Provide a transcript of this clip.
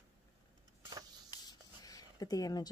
But the image